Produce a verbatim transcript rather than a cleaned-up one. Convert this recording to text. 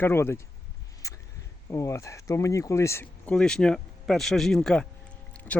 Родить. От. То мені колись колишня перша жінка.